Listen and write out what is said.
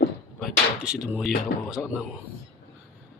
540 si Dumoy yellow wasak na.